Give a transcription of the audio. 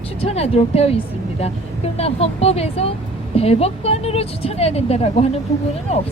추천하도록 되어 있습니다. 그러나 헌법에서 대법관으로 추천해야 된다라고 하는 부분은 없습니다.